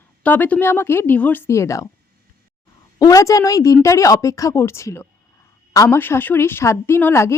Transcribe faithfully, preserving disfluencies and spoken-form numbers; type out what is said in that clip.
তবে তুমি আমাকে ডিভোর্স দিয়ে দাও। ওরা যেন এই দিনটারই অপেক্ষা করছিল। আমার শাশুড়ি সাত দিনও লাগে।